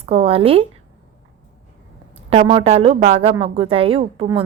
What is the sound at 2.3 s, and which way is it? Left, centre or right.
A woman's voice, right.